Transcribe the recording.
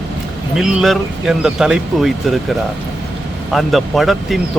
Miller என்ற தலைப்பு வைத்திருக்கிறார். அந்த படத்தின்